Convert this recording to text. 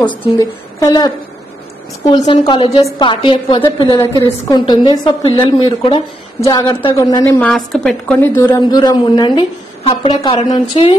వస్తుంది. అలా schools and colleges పాటించకపోతే పిల్లలకి రిస్క్ ఉంటుంది. సో పిల్లలు మీరు కూడా జాగ్రత్తగా ఉండండి, మాస్క్ పెట్టుకొని దూరం దూరం ఉండండి. అప్పుడే కరోనా నుంచి.